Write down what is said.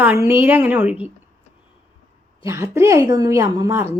കണ്ണീരങ്ങനെ ഒഴുകി. രാത്രിയായതൊന്നും ഈ അമ്മമ്മ അറിഞ്ഞില്ല.